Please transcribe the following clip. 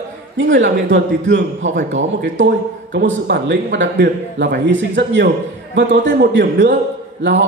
Những người làm nghệ thuật thì thường họ phải có một cái tôi, có một sự bản lĩnh và đặc biệt là phải hy sinh rất nhiều. Và có thêm một điểm nữa là họ.